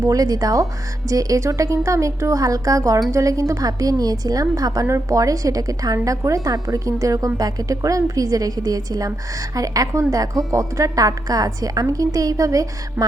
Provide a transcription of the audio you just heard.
বলে দিই তাও যে এঁচোড়টা কিন্তু আমি একটু হালকা গরম জলে কিন্তু ভাপিয়ে নিয়েছিলাম। ভাপানোর পরে সেটাকে ঠান্ডা করে তারপরে কিন্তু এরকম প্যাকেটে করে আমি ফ্রিজে রেখে দিয়েছিলাম। আর এখন দেখো কতটা টাটকা আছে। আমি কিন্তু এইভাবে।